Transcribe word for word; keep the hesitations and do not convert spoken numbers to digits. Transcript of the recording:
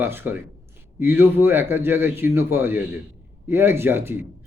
বাস করে। ইউরোপেও এক এক জায়গায় চিহ্ন পাওয়া যায় এদের। এ এক জাতি।